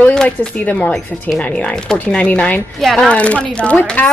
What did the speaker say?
Really like to see them more like $15.99, $14.99. Yeah, not $20.